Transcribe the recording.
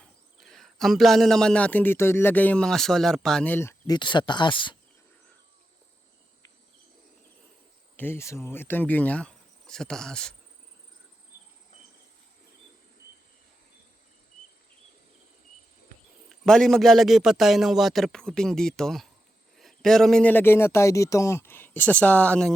Ang plano naman natin dito, ilagay yung mga solar panel dito sa taas. Okay, so ito yung view niya sa taas. Bali maglalagay pa tayo ng waterproofing dito. Pero may nilagay na tayo ditong isa sa ano.